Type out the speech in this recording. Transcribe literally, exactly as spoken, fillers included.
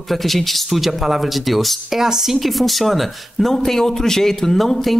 Para que a gente estude a palavra de Deus. É assim que funciona. Não tem outro jeito, não tem.